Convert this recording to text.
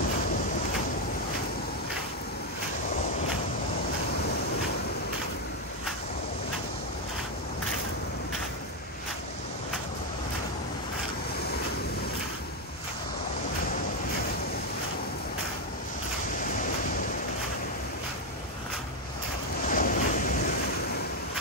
(no speech)